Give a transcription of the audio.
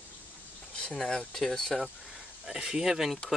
Scenario 2. So if you have any questions.